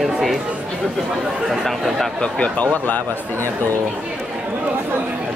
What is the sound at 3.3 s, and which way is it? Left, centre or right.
Speech, right.